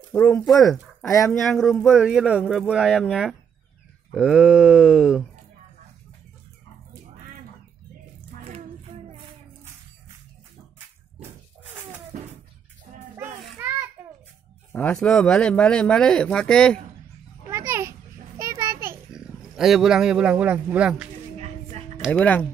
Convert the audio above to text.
Ngerumpul, ayamnya ngerumpul, iki lho, ngerumpul ayamnya. Oh. Awas lo, balik, balik, balik, pakai. Ayo pulang, ayo pulang, pulang, pulang. Ayo pulang.